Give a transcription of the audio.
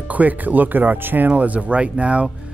Quick look at our channel as of right now.